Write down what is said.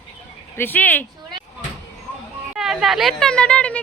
Rishi లేస్తుందా daddy?